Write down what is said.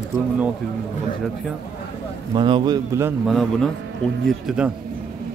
4 million 600 ming qilishyapti ekan. Mana bu bilan mana buni 17 dan.